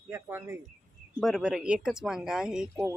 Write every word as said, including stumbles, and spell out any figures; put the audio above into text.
एक वांग. बरं बरं, एकच वांगा आहे. कोवळं.